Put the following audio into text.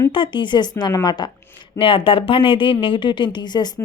అంతా తీసేస్తుంది అన్నమాట. దర్భ అనేది నెగిటివిటీని తీసేస్తుంది.